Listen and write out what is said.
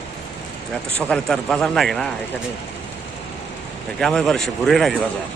তো এত সকালে তো আর বাজার লাগে না, এখানে গ্রামের বাড়ি সে ঘুরে লাগে বাজার।